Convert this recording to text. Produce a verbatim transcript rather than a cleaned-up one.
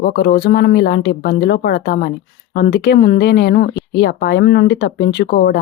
ఒకరోజు మనం ఇలాంటి ఇబ్బందిలో పడతామని. అందుకే ముందే నేను ఈ అపాయం నుండి తప్పించుకోవడానికి.